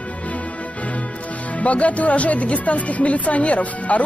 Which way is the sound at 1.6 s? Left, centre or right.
Left.